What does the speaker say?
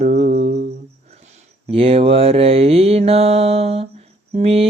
ఎవరైనా మీ.